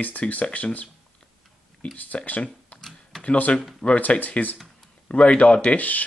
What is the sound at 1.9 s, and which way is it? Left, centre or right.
Speech, left.